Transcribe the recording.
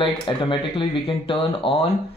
Like automatically we can turn on.